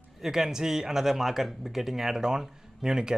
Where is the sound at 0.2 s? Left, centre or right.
Centre.